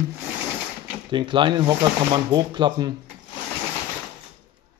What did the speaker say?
Den kleinen Hocker kann man hochklappen.